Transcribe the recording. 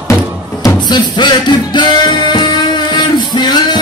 صفيت الدار في.